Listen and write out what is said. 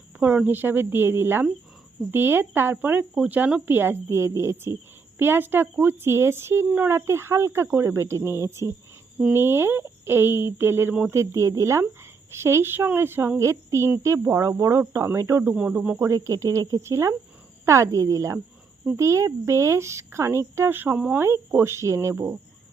ফোড়ন হিসাবে দিয়ে দিলাম। দিয়ে তারপরে কুচানো পেঁয়াজ দিয়ে দিয়েছি। পেঁয়াজটা কুচিয়ে শিলনোড়াতে হালকা করে বেটে নিয়েছি, নিয়ে এই তেলের মধ্যে দিয়ে দিলাম। সেই সঙ্গে সঙ্গে তিনটে বড় বড় টমেটো ডুমো ডুমো করে কেটে রেখেছিলাম, তা দিয়ে দিলাম। দিয়ে বেশ খানিকটা সময় কষিয়ে নেব।